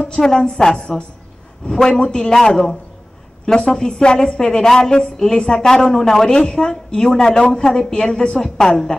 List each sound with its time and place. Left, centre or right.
0.1 s speech: centre